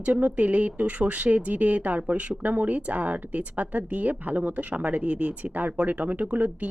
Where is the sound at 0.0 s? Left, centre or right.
Right.